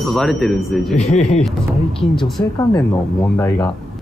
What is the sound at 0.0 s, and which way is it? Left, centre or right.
Speech, centre.